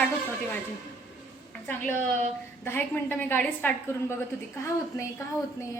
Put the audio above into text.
होत नव्हती माझी. चांगलं 10 एक मिनटं मी गाडी स्टार्ट करून बघत होती, का होत नाही, का होत नाही.